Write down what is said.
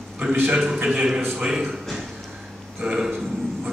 Помещать в академию своих.